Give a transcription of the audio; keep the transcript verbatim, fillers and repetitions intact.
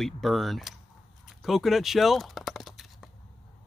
Burn. Coconut shell.